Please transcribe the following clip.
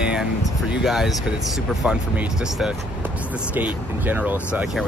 And for you guys, because it's super fun for me just to skate in general. So I can't wait.